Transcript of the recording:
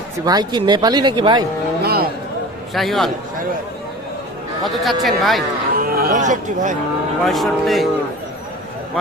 ভাই কি নেপালি নাকি ভাই? না। শাহিওয়াল। কত চাচ্ছেন ভাই? 65 ভাই। 65।